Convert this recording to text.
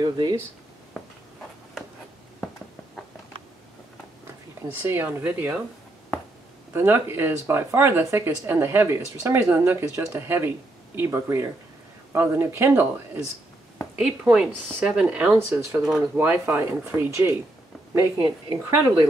Of these. If you can see on video, the Nook is by far the thickest and the heaviest. For some reason, the Nook is just a heavy ebook reader, while the new Kindle is 8.7 ounces for the one with Wi-Fi and 3G, making it incredibly